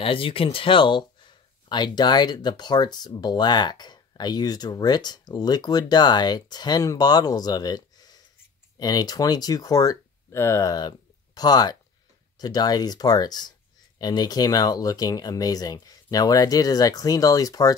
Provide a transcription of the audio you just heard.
As you can tell, I dyed the parts black. I used Rit liquid dye, 10 bottles of it, and a 22 quart pot to dye these parts. And they came out looking amazing. Now what I did is I cleaned all these parts.